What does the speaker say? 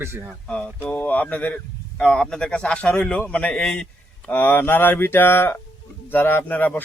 বেশি, হ্যাঁ। তো আপনাদের কাছে আশা রইলো, মানে এই নাড়ার বিটা যারা আপনারা।